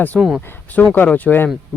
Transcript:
શું શું કરો છો એમ?